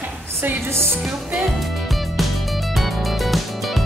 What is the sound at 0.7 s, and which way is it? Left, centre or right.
Music, right.